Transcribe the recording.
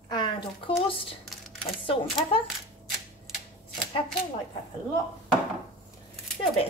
And of course, my salt and pepper. So pepper, I like pepper a lot. A little bit of